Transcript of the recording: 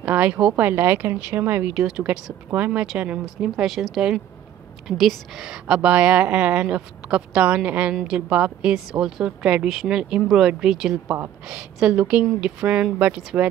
I hope I like and share my videos to get subscribe my channel Muslim Fashion Style. This abaya and kaftan and jilbab is also traditional embroidery jilbab. It's a looking different, but it's